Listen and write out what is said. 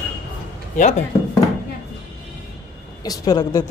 यहाँ पे इस पे रख देते।